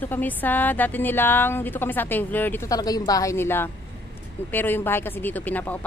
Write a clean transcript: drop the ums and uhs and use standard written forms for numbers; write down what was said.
Dito kami sa dati nilang, dito kami sa Ate Blair, dito talaga yung bahay nila. Pero yung bahay kasi dito pinapaupa.